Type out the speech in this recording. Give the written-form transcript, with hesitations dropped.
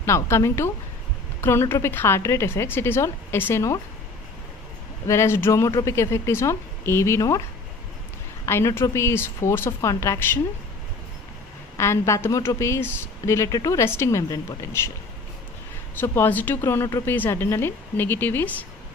Now coming to chronotropic heart rate effects, it is on SA node, whereas dromotropic effect is on AV node. Inotropy is force of contraction, and bathmotropy is related to resting membrane potential. So positive chronotropy is adrenaline, negative is